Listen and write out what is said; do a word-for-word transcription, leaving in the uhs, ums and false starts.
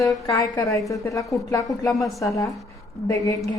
काय करायचं, त्याला कुठला कुठला मसाला दे.